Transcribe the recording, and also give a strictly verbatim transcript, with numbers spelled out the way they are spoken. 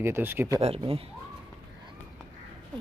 गए थे उसके पैर में।